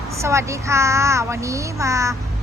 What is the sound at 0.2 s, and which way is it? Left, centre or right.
A woman's voice, centre.